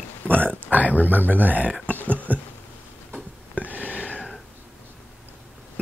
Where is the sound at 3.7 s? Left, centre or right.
Right.